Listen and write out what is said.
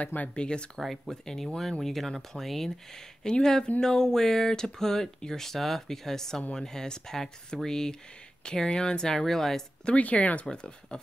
Like my biggest gripe with anyone when you get on a plane and you have nowhere to put your stuff because someone has packed 3 carry-ons. And I realized 3 carry-ons worth of